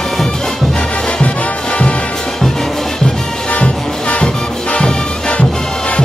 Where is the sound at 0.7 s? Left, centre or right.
Left.